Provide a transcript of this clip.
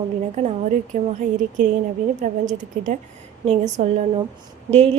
அப்படின்னாக்கா நான் ஆரோக்கியமாக இருக்கிறேன் அப்படின்னு பிரபஞ்சத்துக்கிட்ட நீங்கள் சொல்லணும். டெய்லி.